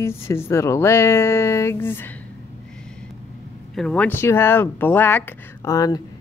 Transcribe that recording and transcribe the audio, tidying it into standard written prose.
His little legs. And once you have black on